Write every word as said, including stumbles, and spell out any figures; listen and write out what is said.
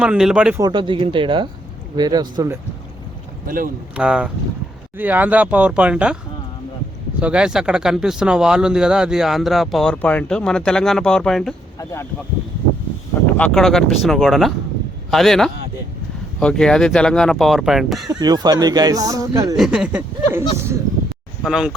మనం నిలబడి ఫోటో దిగింటే ఈడ వేరే వస్తుండే. భలే ఉంది. ఆ. ఇది ఆంధ్ర పవర్ పాయింటా? ఆ, ఆంధ్ర. సో గైస్, అక్కడ కనిపిస్తున్న వాల్ ఉంది కదా, అది ఆంధ్ర పవర్ పాయింట్. మన తెలంగాణ పవర్ పాయింట్? అది అటుపక్క ఉంది. అటు- అక్కడ కనిపిస్తున్న గోడనా? అదేనా? ఆ, అదే. ఓకే, అది Telangana power point. You funny guys. మనం.